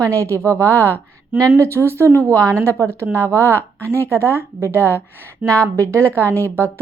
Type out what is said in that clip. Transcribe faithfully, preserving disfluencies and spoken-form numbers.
అనేది ఇవ్వవా? నన్ను చూస్తూ నువ్వు ఆనందపడుతున్నావా అనే కదా బిడ్డ. నా బిడ్డలు కానీ భక్తులు.